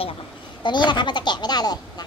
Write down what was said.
ออกมาตัวนี้นะครับมันจะแกะไม่ได้เลยนะ